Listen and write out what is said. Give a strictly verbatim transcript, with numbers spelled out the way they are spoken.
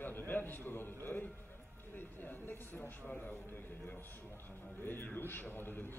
De Mère Discover d'Auteuil, qui avait été un excellent cheval à Auteuil d'ailleurs, sous l'entraînement de Elie Louche, avant de devenir